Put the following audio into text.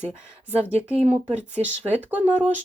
Завдяки йому перці швидко нарощують.